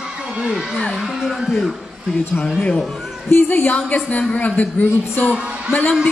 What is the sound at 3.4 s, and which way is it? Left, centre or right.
A woman's voice, left.